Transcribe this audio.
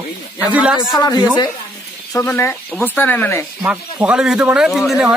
আজি last salad হৈ আছে, চব মানে অৱস্থা নাই মানে। মাঘ ভোগালী বিহুটো মানে 3 দিনে হয়।